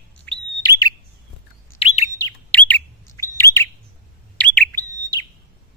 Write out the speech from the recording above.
(no speech)